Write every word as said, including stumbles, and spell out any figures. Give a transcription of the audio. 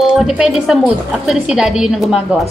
Depende sa mood. Actually, si Daddy yun ang gumagawa.